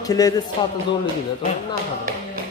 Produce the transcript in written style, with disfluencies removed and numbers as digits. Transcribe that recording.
Kleyni sifati zo'rligida, to'g'rimi, narxida?